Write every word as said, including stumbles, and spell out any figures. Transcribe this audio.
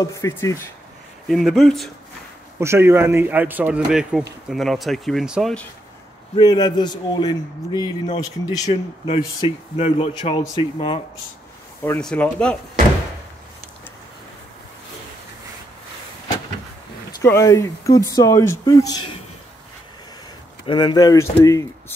Fitted in the boot. I'll show you around the outside of the vehicle and then I'll take you inside. Rear leather's all in really nice condition, no seat, no like child seat marks or anything like that. It's got a good sized boot, and then there is the